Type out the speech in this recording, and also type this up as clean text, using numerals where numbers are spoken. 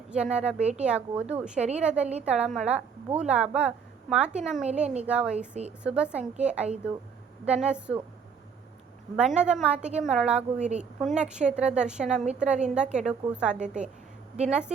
ಜನರ ಭೇಟಿಯಾಗುವುದು. ಶರೀರದಲ್ಲಿ ತಳಮಳ, ಭೂಲಾಭ. ಮಾತಿನ ಮೇಲೆ ನಿಗಾವಹಿಸಿ. ಶುಭ ಸಂಖ್ಯೆ 5. ಧನಸ್ಸು. ಬಣ್ಣದ ಮಾತಿಗೆ ಮರಳಾಗುವಿರಿ. ಪುಣ್ಯಕ್ಷೇತ್ರ ದರ್ಶನ, ಮಿತ್ರರಿಂದ ಕೆಡುಕು ಸಾಧ್ಯತೆ. ದಿನಸಿ.